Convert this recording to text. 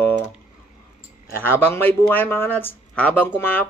Ay, habang may buhay mga nats, habang